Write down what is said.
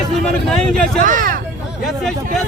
మనకు న్యాయం చేశారు. ఎస్సీ.